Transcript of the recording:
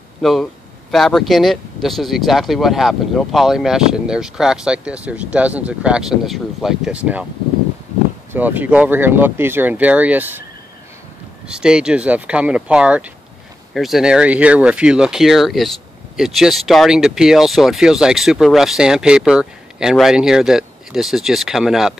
No fabric in it, this is exactly what happens. No polymesh, and there's cracks like this. There's dozens of cracks in this roof like this now. So if you go over here and look, these are in various stages of coming apart. Here's an area here where if you look here, it's just starting to peel, so it feels like super rough sandpaper, and right in here that this is just coming up.